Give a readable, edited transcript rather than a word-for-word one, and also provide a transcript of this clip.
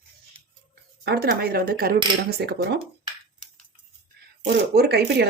அடுத்து நம்ம இதில் வந்து கருவேப்பிலை தாங்க சேர்க்க போகிறோம். ஒரு கைப்பிடி.